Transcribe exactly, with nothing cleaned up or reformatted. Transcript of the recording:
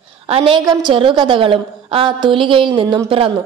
അനേകം ചെറുകഥകളും ആ തൂലികയിൽ നിന്നും പിറന്നു.